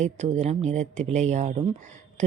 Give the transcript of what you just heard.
தூதரம் நிறத்து விளையாடும்.